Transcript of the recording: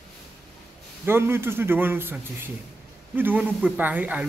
Donc nous tous, nous devons nous sanctifier. Nous devons nous préparer à